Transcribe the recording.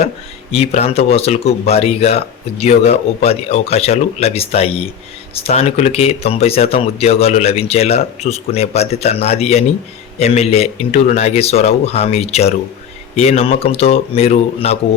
ఈ ప్రాంత వాసులకు భారీగా ఉద్యోగ, ఉపాధి అవకాశాలు లభిస్తాయి. స్థానికులకే 90% ఉద్యోగాలు లభించేలా చూసుకునే బాధ్యత నాది అని ఎమ్మెల్యే ఇంటూరి నాగేశ్వరరావు హామీ ఇచ్చారు. ఏ నమ్మకంతో మీరు నాకు